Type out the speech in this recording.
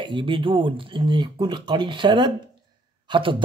بدون ان يكون القرين سبب هتتضرر.